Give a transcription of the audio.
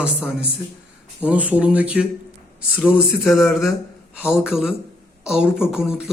Hastanesi. Onun solundaki sıralı sitelerde Halkalı Avrupa Konutları.